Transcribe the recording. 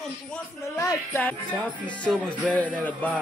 Once in a lifetime. Coffee's so much better than a bar.